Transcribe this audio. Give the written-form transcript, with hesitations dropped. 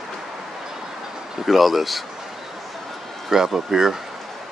Look at all this crap up here.